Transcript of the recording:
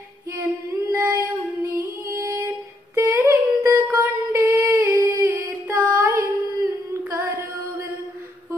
என்னையும் நீர் தெரிந்து கொண்டீர் தாயின் கருவில்.